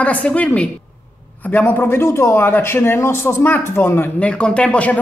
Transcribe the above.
A seguirmi. Abbiamo provveduto ad accendere il nostro smartphone, nel contempo ci è